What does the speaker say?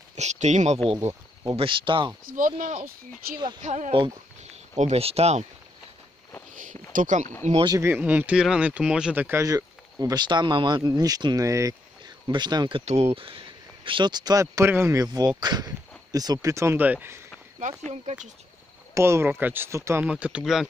Ще има влогове. Обещавам. С водна устойчива камера. Обещавам. Тук може би монтирането може да каже обещавам, ама нищо не е. Обещавам като... Защото това е първият ми влог. И се опитвам да е максимум качество. По-добро качеството, ама като гледам.